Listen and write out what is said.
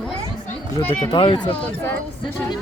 Люди катаються.